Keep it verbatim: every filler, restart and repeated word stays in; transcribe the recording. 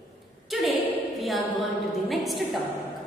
Today we are going to the next topic.